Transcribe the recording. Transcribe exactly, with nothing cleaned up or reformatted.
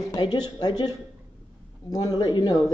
I just, I just want to let you know.